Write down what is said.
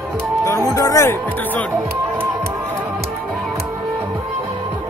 Mundur nih, Peterson.